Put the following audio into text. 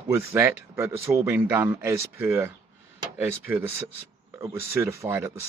with that, but it's all been done as per it was certified at the